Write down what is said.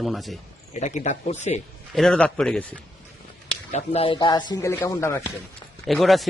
মন আছে। এটা কি দাঁত পড়ছে? এটারও দাঁত পড়ে গেছে। আপনার এটা সিঙ্গেলে কেমন দাম রাখছেন? এগোটা।